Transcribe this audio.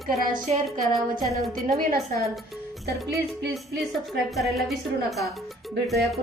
करा, शेअर करा व चॅनलवरती नवीन असाल तर please please please subscribe करायला विसरू नका. भेटूया.